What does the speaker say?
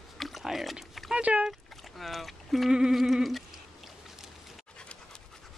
I'm tired. Hi, Jack. Hello.